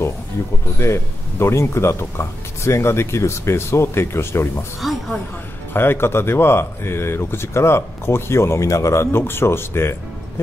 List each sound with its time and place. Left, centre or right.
0.7 s speech: left
4.8 s speech: centre
5.7 s speech: left